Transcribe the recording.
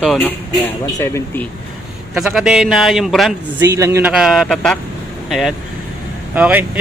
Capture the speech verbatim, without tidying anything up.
To, no? Ayan, one seventy. Sa kadena, yung brand Z lang yung nakatatak. Ayan. Okay.